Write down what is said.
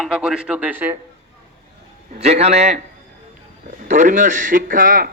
সংখ্যাগরিষ্ঠ দেশে যেখানে ধর্মীয় শিক্ষা।